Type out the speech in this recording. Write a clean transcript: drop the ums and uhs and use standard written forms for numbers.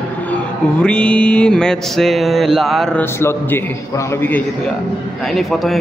Vrijmetselaar Slot J, kurang lebih kayak gitu ya. Nah, ini fotonya.